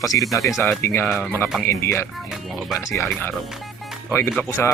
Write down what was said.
Pasilip natin sa ating mga pang-NDR. Ayan, bumababa na si Haring Araw. Okay, good luck po sa